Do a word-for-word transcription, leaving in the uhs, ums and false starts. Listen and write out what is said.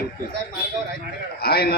आहे ना.